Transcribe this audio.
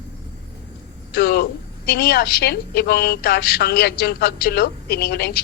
তো তিনি আসেন এবং তার সঙ্গে একজন ভদ্রলোক, তিনি হলেন।